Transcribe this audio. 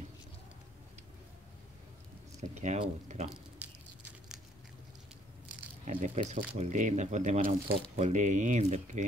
Essa aqui é a outra, ó. Aí depois se eu colher, ainda vou demorar um pouco colher ainda, porque